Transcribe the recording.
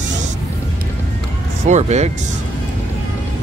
4 bigs.